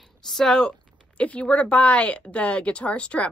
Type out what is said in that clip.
So if you were to buy the guitar strap